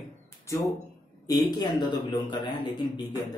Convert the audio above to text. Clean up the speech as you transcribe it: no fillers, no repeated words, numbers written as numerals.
जो ए के अंदर तो बिलोंग कर रहे हैं लेकिन बी के अंदर।